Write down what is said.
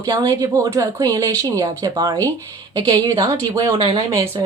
ပြောင်းလဲပစ်ဖို့အတွက်အခွင့်အရေးလေးရှိနေတာဖြစ်ပါတယ်။အကယ်၍သာဒီပွဲကိုနိုင်လိုက်မယ်ဆို